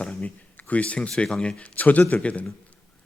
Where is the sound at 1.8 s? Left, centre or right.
Left.